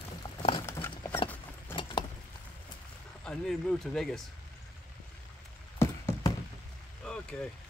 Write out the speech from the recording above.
I need to move to Vegas. Okay.